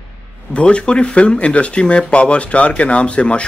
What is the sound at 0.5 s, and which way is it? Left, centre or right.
Speech, left.